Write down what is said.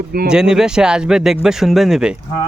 যে নিবে সে আসবে, দেখবে, শুনবে, নেবে। হ্যাঁ।